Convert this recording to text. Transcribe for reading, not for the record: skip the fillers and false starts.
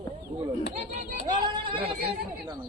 ಗೂಗಲಲ್ಲಿ ಇಲ್ಲ, ಫೇಸ್ಬುಕ್ ಇಲ್ಲ.